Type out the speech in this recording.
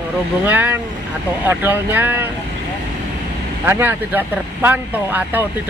Rombongan atau odolnya karena tidak terpantau atau tidak.